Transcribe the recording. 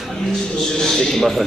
ぜひ。